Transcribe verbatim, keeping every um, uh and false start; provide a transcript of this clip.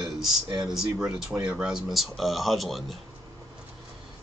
And a zebra to twenty of Rasmus uh, Højlund.